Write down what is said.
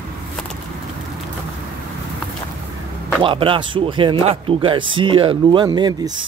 Um abraço, Renato Garcia, Luan Mendes.